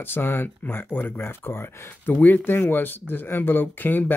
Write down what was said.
Signed my autograph card. The weird thing was this envelope came back.